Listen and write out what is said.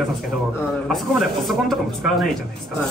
がするんですけど、あそこまではパソコンとかも使わないじゃないですか。